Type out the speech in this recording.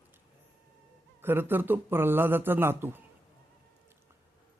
खरं तर तो प्रल्हादाचा नातू.